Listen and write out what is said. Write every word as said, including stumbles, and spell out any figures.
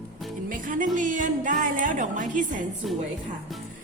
เห็นไหมคะนักเรียนได้แล้วดอกไม้ที่แสนสวยค่ะ